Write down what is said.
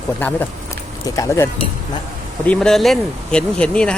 ขวดน้ำไว้ก่อนเกะกะแล้วเกินนะพอดีมาเดินเล่นเห็นนี่นะฮะ